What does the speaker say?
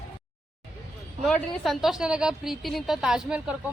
ನೋಡ್ರಿ, ಸಂತೋಷ್ ನನಗ ಪ್ರೀತಿನಿಂದ ತಾಜ್ ಮಹಲ್ ಕರ್ಕೊಂಡ್.